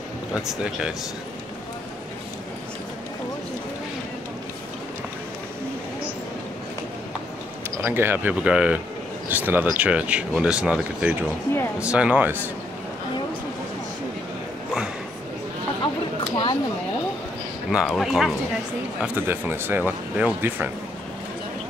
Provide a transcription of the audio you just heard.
That staircase. I don't get how people go just another church or just another cathedral. Yeah. It's so nice. And they're all so different. Like, I wouldn't climb them all. No, I wouldn't climb them all. You have to go see them. I have to definitely see it. Like, they're all different.